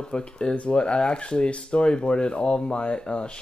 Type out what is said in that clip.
Notebook is what I actually storyboarded all of my